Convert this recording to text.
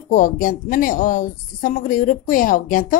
ଅଜ୍ଞାତ, ମାନେ ସମଗ୍ର ୟୁରୋପକୁ ଏହା ଅଜ୍ଞାତ।